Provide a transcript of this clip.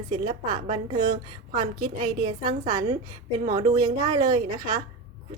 ศิลปะบันเทิง ความคิดไอเดียสร้างสรรค์ เป็นหมอดูยังได้เลยนะคะ